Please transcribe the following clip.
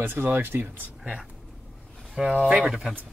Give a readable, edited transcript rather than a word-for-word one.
It's because I like Stevens. Yeah. Well, favorite defenseman.